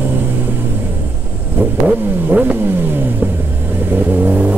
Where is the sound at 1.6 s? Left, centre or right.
Right.